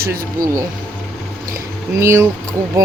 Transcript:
Щось було. Мілку.